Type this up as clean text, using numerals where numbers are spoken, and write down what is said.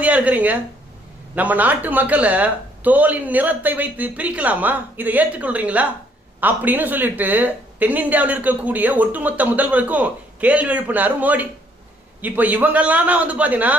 இருக்கிறீங்க? நம்ம நாட்டு மக்களை தோலின் நிறத்தை வைத்து பிரிக்கலாமா? இதை ஏற்றுக்கொள்றீங்களா அப்படின்னு சொல்லிட்டு தென்னிந்தியாவில் இருக்கக்கூடிய ஒட்டுமொத்த முதல்வருக்கும் கேள்வி எழுப்பினாரு மோடி. இப்போ இவங்கெல்லாம் தான் வந்து பாத்தீங்கன்னா